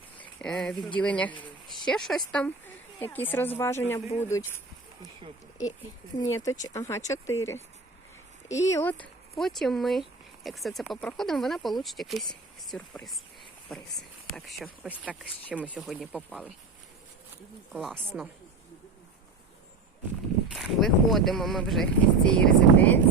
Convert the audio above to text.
відділення ще щось там, якісь розваження будуть. І, ні, то, ага, 4. І от потім ми, як все це попроходимо, вона получить якийсь сюрприз. Приз. Так що ось так ще ми сьогодні попали. Класно. Виходимо ми вже з цієї резиденції.